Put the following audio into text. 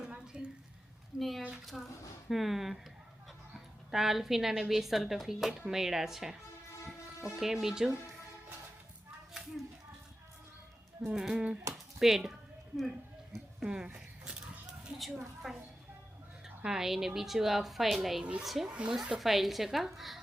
માંથી ને એક. તો અલ્ફીનાને બે સર્ટિફિકેટ મળ્યા છે. ઓકે, બીજું? પેડ. બીજું આ ફાઇલ. હા, એને બીજું આ ફાઇલ આવી છે. મસ્ત ફાઇલ છે કા?